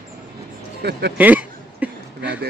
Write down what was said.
Hi?